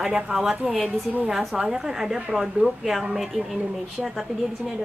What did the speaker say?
Ada kawatnya ya di sini ya. Soalnya kan ada produk yang made in Indonesia, tapi dia di sini ada.